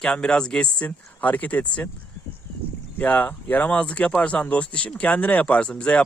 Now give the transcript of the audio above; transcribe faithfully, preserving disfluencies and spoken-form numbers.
Biraz gezsin, hareket etsin. Ya yaramazlık yaparsan dostişim kendine yaparsın. Bize yap.